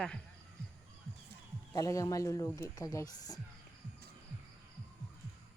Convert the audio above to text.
Talagang malulugi ka, guys.